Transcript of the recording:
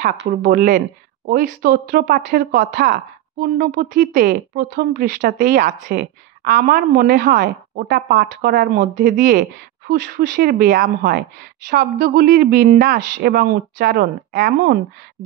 ঠাকুর বললেন, ওই স্তোত্র পাঠের কথা পুণ্যপুঁথিতে প্রথম পৃষ্ঠাতেই আছে। আমার মনে হয় ওটা পাঠ করার মধ্যে দিয়ে ফুসফুসের ব্যায়াম হয়। শব্দগুলির বিন্যাস এবং উচ্চারণ এমন।